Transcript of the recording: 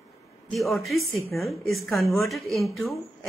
The Autry signal is converted into